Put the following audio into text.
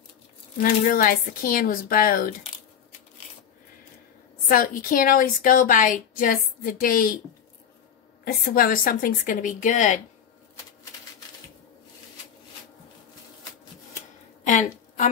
And then realized the can was bowed. So you can't always go by just the date as to whether something's going to be good. And I'm